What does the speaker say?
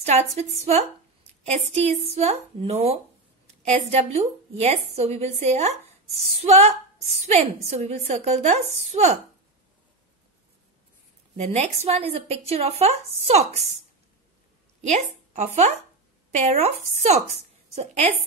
Starts with swa. ST is swa? No. SW? Yes. So we will say a swa, swim. So we will circle the swa. The next one is a picture of a socks. Yes, of a pair of socks. So